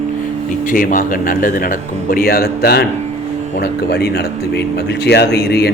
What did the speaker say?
நிச்சயமாக நல்லது நடக்கும்படியாகத்தான் உனக்கு வழி நடத்துவேன். மகிழ்ச்சியாக இரு.